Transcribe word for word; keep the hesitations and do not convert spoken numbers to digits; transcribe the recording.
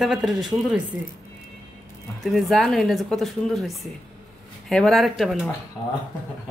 পাতাটা সুন্দর হয়েছে, তুমি জানোই না যে কত সুন্দর হয়েছে। হ্যাঁ, এবার আরেকটা বানাও।